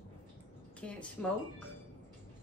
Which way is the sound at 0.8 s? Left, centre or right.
Centre.